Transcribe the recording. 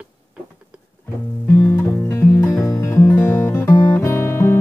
(no speech)